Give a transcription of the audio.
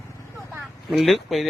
มันลึกไป